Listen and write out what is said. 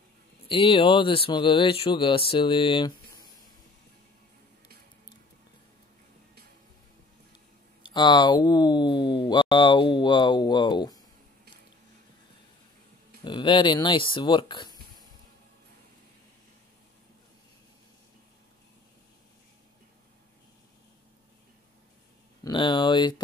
I ovde smo ga već ugasili. Au, au, au, au. Very nice work. Ne, ovi.